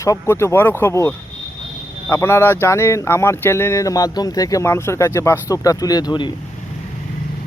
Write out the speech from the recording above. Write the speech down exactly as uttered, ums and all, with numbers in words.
সবকত বড় খবর, আপনারা জানেন আমার চ্যানেলের মাধ্যম থেকে মানুষের কাছে বাস্তবটা তুলে ধরি।